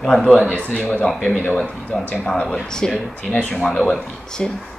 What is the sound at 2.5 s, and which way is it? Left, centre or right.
Speech, centre.